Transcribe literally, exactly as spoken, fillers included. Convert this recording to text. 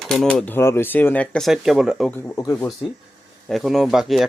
এখনও ধরা রয়েছে, মানে একটা সাইড কেবল ওকে ওকে করছি, এখনও বাকি।